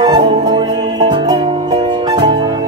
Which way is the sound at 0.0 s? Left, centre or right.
Centre.